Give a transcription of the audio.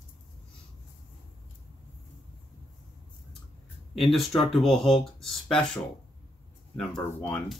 Indestructible Hulk Special, number 1.